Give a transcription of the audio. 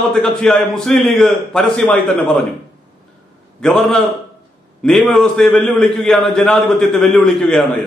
കക്ഷിയായ മുസ്ലിം league പരസ്യമായി തന്നെ പറഞ്ഞു, ഗവർണർ നിയമവ്യവസ്ഥയെ വെല്ലുവിളിക്കുകയാണ്, ജനാധിപത്യത്തെ വെല്ലുവിളിക്കുകയാണ്.